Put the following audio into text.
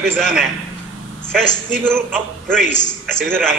Zane, Festival of Praise, acheu de rang.